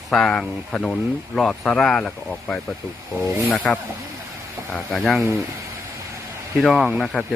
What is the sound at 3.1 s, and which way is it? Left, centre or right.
Speech, right.